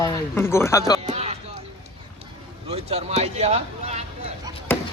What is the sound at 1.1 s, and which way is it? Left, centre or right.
Music, right.